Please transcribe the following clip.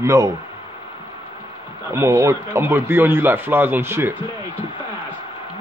No. I'm going to be on you like flies on shit.